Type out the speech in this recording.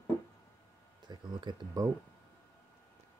Take a look at the boat.